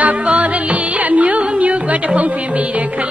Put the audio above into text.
ပေါ်သလီအမျိုးမျိုးကတဖုံးထွင်ပြီးတဲ့ခ